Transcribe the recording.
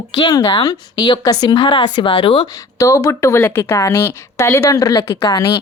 ముఖ్యంగా ఈ యొక్క సింహరాశి వారు తోబుట్టువులకి కానీ తల్లిదండ్రులకి కానీ.